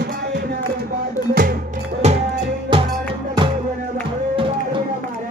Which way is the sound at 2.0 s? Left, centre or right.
Right.